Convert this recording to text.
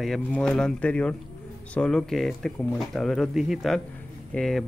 El modelo anterior, solo que este, como el tablero es digital,